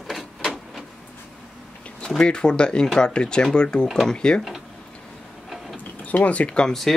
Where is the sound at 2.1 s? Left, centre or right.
Centre.